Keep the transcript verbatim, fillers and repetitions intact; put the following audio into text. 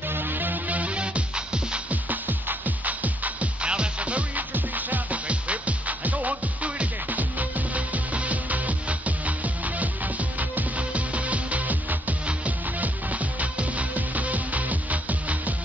Now that's a very interesting sound effect, Pip. Now go on, do it again.